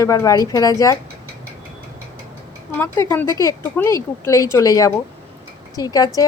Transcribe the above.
এবার বাড়ি ফেরা যাক। আমার তো এখান থেকে একটুখানি উঠলেই চলে যাব। ঠিক আছে।